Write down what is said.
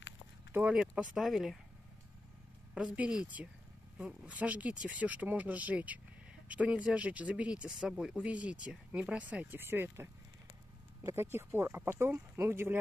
Туалет поставили, разберите, сожгите все, что можно сжечь. Что нельзя сжечь, заберите с собой, увезите, не бросайте все это. До каких пор? А потом мы удивляемся.